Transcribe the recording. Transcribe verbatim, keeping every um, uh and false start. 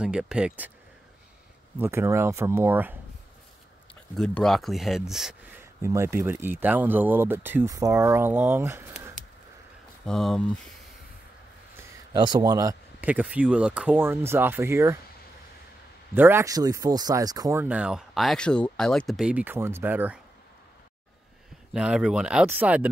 Get picked. Looking around for more good broccoli heads we might be able to eat. That one's a little bit too far along. Um, I also wanna pick a few of the corns off of here. They're actually full-size corn now. I actually, I like the baby corns better. Now everyone, outside the